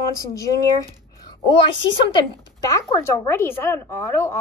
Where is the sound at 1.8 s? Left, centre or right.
Centre.